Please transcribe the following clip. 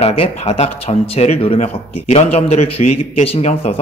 바닥 전체를 누르며 걷기, 이런 점들을 주의 깊게 신경 써서.